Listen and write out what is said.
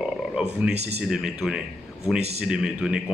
Là là, vous ne cessez de m'étonner. Vous ne cessez de m'étonner.